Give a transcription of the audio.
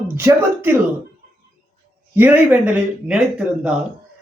ஜெபத்தில் இறைவேண்டலில் நிலைத்திருந்தால்.